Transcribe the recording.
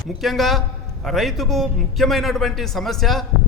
ముఖ్యంగా రైతుకు ముఖ్యమైనటువంటి సమస్య.